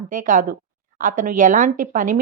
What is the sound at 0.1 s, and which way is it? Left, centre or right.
Speech, right.